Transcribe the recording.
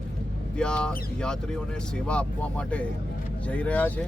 ત્યાં યાત્રીઓને સેવા આપવા માટે જઈ રહ્યા છે.